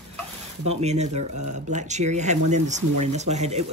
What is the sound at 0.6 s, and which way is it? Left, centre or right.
Speech, right.